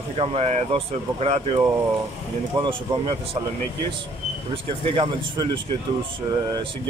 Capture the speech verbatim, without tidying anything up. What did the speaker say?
Βρεθήκαμε εδώ στο Ιπποκράτειο Γενικό Νοσοκομείο Θεσσαλονίκης. Επισκεφθήκαμε τους φίλους και τους συγγενείς.